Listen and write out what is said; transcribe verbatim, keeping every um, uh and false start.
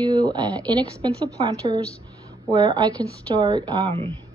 Uh, inexpensive planters where I can start um,